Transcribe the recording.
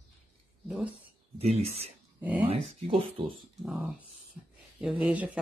Doce? Delícia. É? Mas que gostoso. Nossa, eu vejo aquela.